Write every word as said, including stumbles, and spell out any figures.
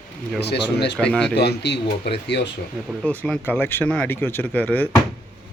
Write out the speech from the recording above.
Ese es un espejito antiguo, precioso. ஃபோட்டோஸ்லாம் கலெக்ஷனாக அடுக்கி வச்சிருக்காரு.